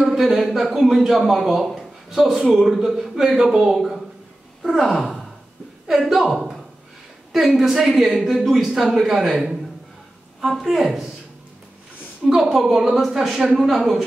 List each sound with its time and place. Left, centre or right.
0.1 s a man's voice: centre
12.4 s a man's voice: centre